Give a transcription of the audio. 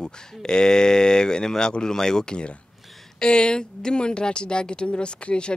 Nĩ marakorirwo magĩgũkinyĩra? Ĩĩ, thimũ ndĩratinda ngĩtũmĩrwo screenshot.